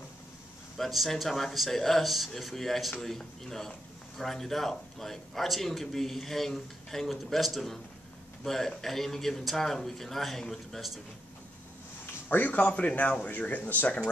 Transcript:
But at the same time, I can say us if we actually, you know, grind it out. Like, our team could be hang with the best of them, but at any given time, we cannot hang with the best of them. Are you confident now as you're hitting the second